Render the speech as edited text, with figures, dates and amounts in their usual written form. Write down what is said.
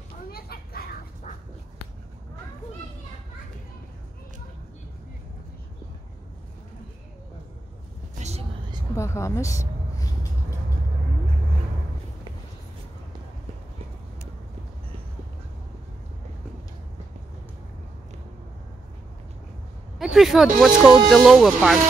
Bahamas. I prefer what's called the lower park.